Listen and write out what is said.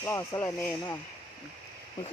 ล่อสะระแหน่มา